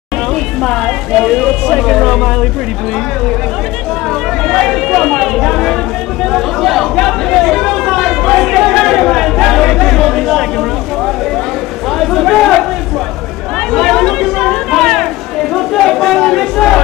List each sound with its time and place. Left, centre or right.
1.2 s speech: centre
4.5 s speech: centre
6.3 s chatter: centre
12.0 s a sound: centre
13.7 s a sound: centre
15.5 s crowd: centre